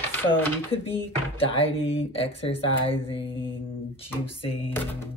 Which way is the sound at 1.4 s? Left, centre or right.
Centre.